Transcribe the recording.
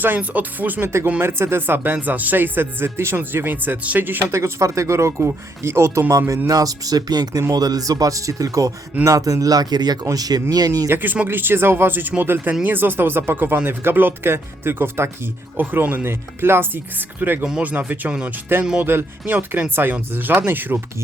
Otwórzmy tego Mercedesa Benza 600 z 1964 roku i oto mamy nasz przepiękny model. Zobaczcie tylko na ten lakier, jak on się mieni. Jak już mogliście zauważyć, model ten nie został zapakowany w gablotkę, tylko w taki ochronny plastik, z którego można wyciągnąć ten model, nie odkręcając żadnej śrubki.